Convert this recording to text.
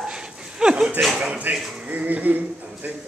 I'm a tank, I'm a tank. I'm a tank.